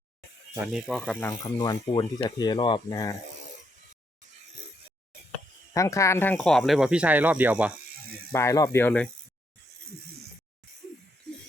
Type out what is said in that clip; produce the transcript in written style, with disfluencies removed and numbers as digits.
ตอนนี้ก็กำลังคำนวณปูนที่จะเทรอบนะฮะ ทั้งคานทั้งขอบเลยบ่พี่ชัยรอบเดียวบ่ บายรอบเดียวเลย